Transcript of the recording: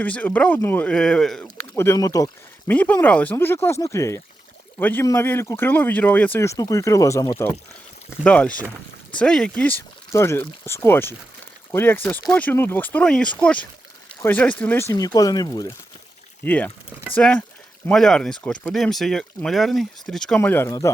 Брав один моток. Мені понравилось, воно дуже класно клеє. Вадим на велику крило відірвав, я цією штукою крило замотав. Далі. Це якісь теж скотчі. Колекція скотчів, ну, двохсторонній скотч в хазяйстві лишнім ніколи не буде. Є. Це малярний скотч. Подивимося, як малярний, стрічка малярна, да.